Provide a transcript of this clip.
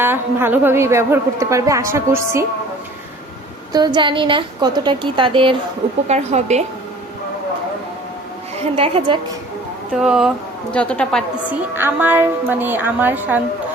ভালোভাবেই ব্যবহার করতে পারবে আশা করছি। তো জানি না কতটা কি তাদের উপকার হবে, দেখা যাক। তো যতটা পারতেছি আমার।